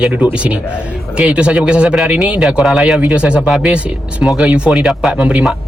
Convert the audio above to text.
Yang duduk di sini. Okey, itu saja bagi saya pada hari ini dan korang layan video saya sampai habis. Semoga info ni dapat memberi.